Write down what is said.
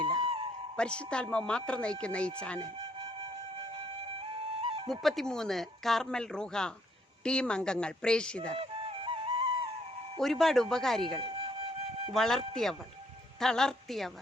പരിശുദ്ധാത്മാവ് മാത്രം നയിക്കുന്ന ഈ ചാനൽ. 33 കാർമൽ റൂഹ ടീം അംഗങ്ങൾ, പ്രേഷിതർ, ഒരുപാട് ഉപകാരികൾ, വളർത്തിയവർ, തളർത്തിയവർ.